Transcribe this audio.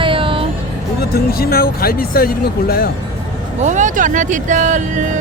이거 등심하고 갈비살 이런 거 골라요. Bố chọn là thịt.